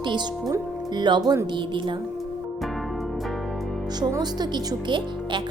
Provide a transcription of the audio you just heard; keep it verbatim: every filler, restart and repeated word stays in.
Spoon লবণ দিয়ে দিলাম। সমস্ত কিছুকে এক।